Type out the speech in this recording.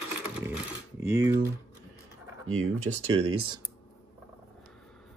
We need U, U, just two of these.